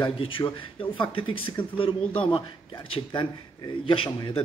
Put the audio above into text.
Geçiyor. Ya ufak tefek sıkıntılarım oldu ama gerçekten yaşamaya da